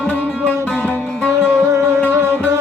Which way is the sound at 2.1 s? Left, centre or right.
Right.